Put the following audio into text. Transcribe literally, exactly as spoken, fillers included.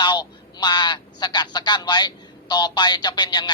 เรามาสกัดสกั้นไว้ต่อไปจะเป็นยังไง